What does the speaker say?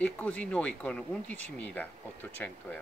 E così noi con 11.800 euro.